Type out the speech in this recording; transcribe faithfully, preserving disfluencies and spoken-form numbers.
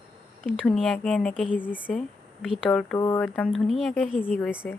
কি ধুনীয়াকৈ এনেকৈ সিজিছে, ভিতৰটো একদম ধুনীয়াকৈ সিজি গৈছে।